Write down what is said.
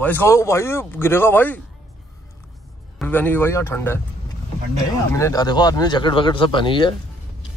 भाई इसका भाई गिरेगा भाई। पहनी हुई भाई, यहाँ ठंड है। ठंड है। आदमी ने देखो, आदमी ने जैकेट वैकेट सब पहनी हुई है।